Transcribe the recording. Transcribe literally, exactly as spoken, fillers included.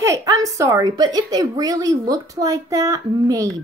Okay, I'm sorry, but if they really looked like that, maybe.